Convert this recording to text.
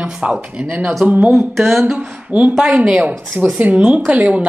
Faulkner, né? Nós vamos montando um painel. Se você nunca leu